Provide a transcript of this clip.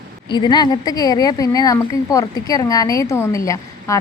ഇതിനകത്ത് കയറിയാൽ പിന്നെ നമുക്ക് പുറത്തേക്ക് ഇറങ്ങാനേ തോന്നില്ല.